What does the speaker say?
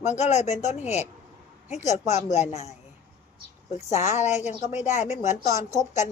มันก็เลยเป็นต้นเหตุ ให้เกิดความเบื่อหน่าย ปรึกษาอะไรกันก็ไม่ได้ไม่เหมือนตอนคบกัน